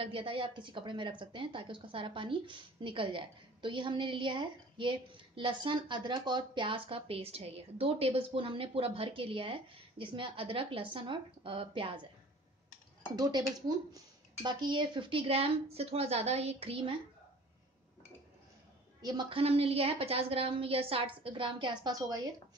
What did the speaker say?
रख दिया था, या आप किसी कपड़े में रख सकते हैं ताकि उसका सारा पानी निकल जाए। तो ये हमने ले लिया है। ये लहसुन, अदरक और प्याज का पेस्ट है। ये 2 टेबलस्पून हमने पूरा भर के लिया है, जिसमें अदरक, लहसुन और प्याज है, 2 टेबलस्पून। बाकी ये 50 ग्राम से थोड़ा ज़्यादा ये क्रीम है। ये मक्खन हमने लिया है 50 ग्राम या 60 ग्राम के आसपास होगा ये।